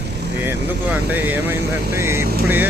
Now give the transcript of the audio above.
ఎందుకు అంటే ఏమైందంటే ఇప్పుడే.